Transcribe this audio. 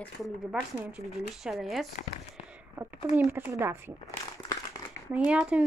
Jest Little Bars, nie wiem, czy widzieliście, ale jest. A tu powinien być Kaczor Daffy. No i ja o tym.